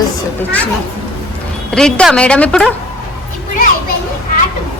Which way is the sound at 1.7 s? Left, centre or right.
Centre.